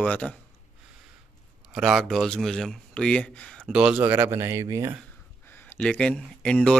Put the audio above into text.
हुआ था राग डॉल्स म्यूज़ियम। तो ये डॉल्स वगैरह बनाई हुई हैं, लेकिन इंडोर।